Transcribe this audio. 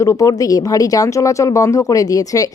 উপর দিয়ে ভারী যান চলাচল বন্ধ করে দিয়েছে।